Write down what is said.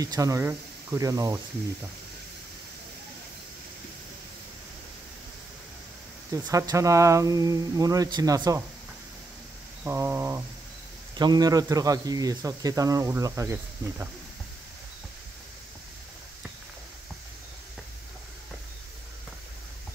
이천을 그려 넣었습니다. 사천왕문을 지나서 경내로 들어가기 위해서 계단을 올라가겠습니다.